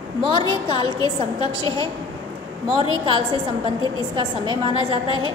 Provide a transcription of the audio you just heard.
मौर्य काल के समकक्ष है। मौर्य काल से संबंधित इसका समय माना जाता है।